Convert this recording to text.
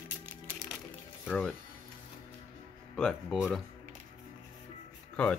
Throw it. Black border. Card.